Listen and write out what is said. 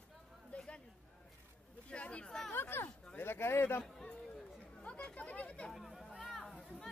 لکه دا.